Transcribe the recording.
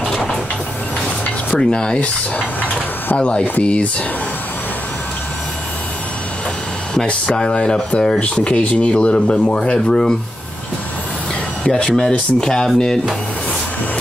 It's pretty nice. I like these. Nice skylight up there, just in case you need a little bit more headroom. You got your medicine cabinet.